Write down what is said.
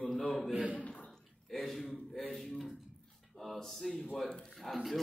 Will know that as you see what I'm doing.